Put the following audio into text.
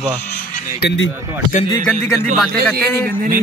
गंदी गंदी गंदी गंदी बातें करते हैं।